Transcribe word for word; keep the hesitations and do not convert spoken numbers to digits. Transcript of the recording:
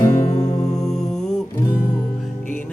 Ooh, ooh.